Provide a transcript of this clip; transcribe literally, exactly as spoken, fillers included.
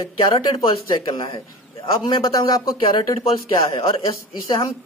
Carotid pulse check करना है। अब मैं बताऊंगा आपको कैरोटिड पल्स क्या है और इस, इसे हम।